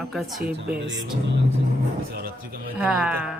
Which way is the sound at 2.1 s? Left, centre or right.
Right.